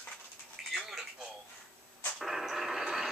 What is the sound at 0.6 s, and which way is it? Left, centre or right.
Telephone, centre.